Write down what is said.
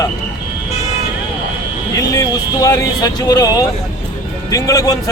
ಇಲ್ಲಿ ಉಸ್ತುವಾರಿ ಸಚಿವರು ತಿಂಗಳಿಗೊಂದು.